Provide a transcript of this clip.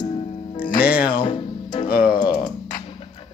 Now,